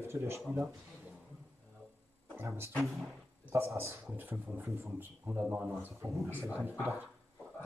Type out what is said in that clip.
Hälfte der Spieler. Da bist du das Ass mit 5 und 5 und 199 Punkten. Das hätte ich nicht gedacht.